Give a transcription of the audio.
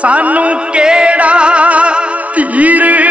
سانوں کیہڑا دھیر۔